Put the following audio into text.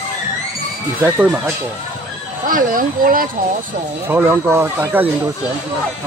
唔使堆埋一個。啊，兩個啦，坐傻。坐兩個，大家影到相先得。